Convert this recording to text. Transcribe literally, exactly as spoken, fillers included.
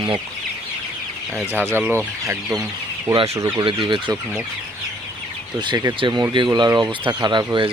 মুখ ঝাঁঝালো একদম পোড়া শুরু করে দিবে চোখ মুখ। তো সেক্ষেত্রে মুরগিগুলোর অবস্থা খারাপ হয়ে।